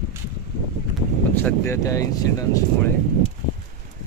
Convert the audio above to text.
पण सध्या त्या इन्सिडन्समुळे.